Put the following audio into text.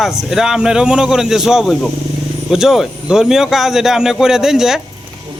এটা আপনারও মনে করেন যে সব হইব, বুঝছো? ধর্মীয় কাজ এটা আপনি করে দেন যে।